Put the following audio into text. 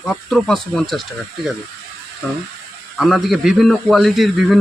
মাত্র 550 টাকা, ঠিক আছে। আপনাদেরকে বিভিন্ন কোয়ালিটির বিভিন্ন।